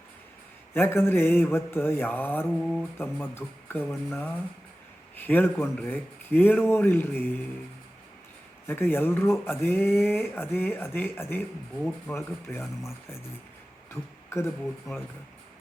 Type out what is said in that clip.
ಯಾಕಂದರೆ ಇವತ್ತು ಯಾರೂ ತಮ್ಮ ದುಃಖವನ್ನು ಹೇಳಿಕೊಂಡ್ರೆ ಕೇಳುವವರಿಲ್ಲರಿ. ಯಾಕಂದ್ರೆ ಎಲ್ಲರೂ ಅದೇ ಅದೇ ಅದೇ ಅದೇ ಬೋಟ್ನೊಳಗೆ ಪ್ರಯಾಣ ಮಾಡ್ತಾಯಿದ್ವಿ, ದುಃಖದ ಬೋಟ್ನೊಳಗೆ.